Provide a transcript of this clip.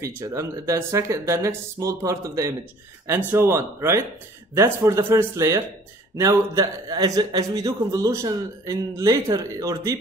Feature, and the next small part of the image, and so on, right? That's for the first layer. Now, as we do convolution in later or deep.